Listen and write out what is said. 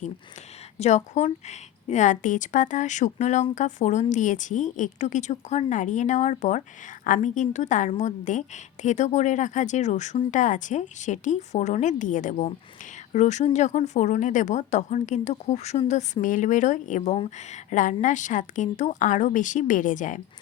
যখন তেজপাতা, শুকনো লঙ্কা ফোড়ন দিয়েছি, একটু কিছুক্ষণ নাড়িয়ে নেওয়ার পর আমি কিন্তু তার মধ্যে থেতো করে রাখা যে রসুনটা আছে সেটি ফোড়নে দিয়ে দেব। রসুন যখন ফোড়নে দেব তখন কিন্তু খুব সুন্দর স্মেল বেরোয় এবং রান্নার স্বাদ কিন্তু আরও বেশি বেড়ে যায়।